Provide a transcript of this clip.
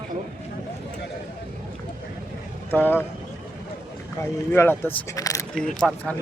आता काही वेळातच ती पालखी.